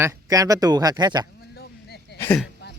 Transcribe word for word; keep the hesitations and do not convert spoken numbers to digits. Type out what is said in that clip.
การประตูคักแท้จ้ะ มันล่มเด้.